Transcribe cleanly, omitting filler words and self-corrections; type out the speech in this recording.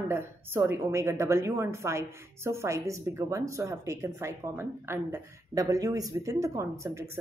Sorry, omega W and 5. So 5 is bigger one, so I have taken 5 common, and W is within the concentric.